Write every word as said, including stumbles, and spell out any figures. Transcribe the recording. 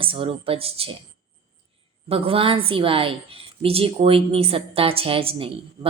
સ્વરૂપ જ છે. ભગવાન સિવાય બીજી કોઈની સત્તા છે જ નહીં.